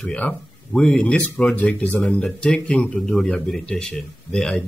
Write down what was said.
We are. We in this project is an undertaking to do rehabilitation. The